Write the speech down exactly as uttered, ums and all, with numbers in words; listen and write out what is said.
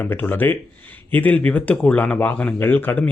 இடம்பெற்றுள்ளது. இதில் விபத்துக்குள்ளான வாகனங்கள் கடுமையான.